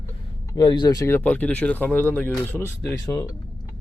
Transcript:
Gayet güzel bir şekilde park ediyor. Şöyle kameradan da görüyorsunuz. Direksiyonu.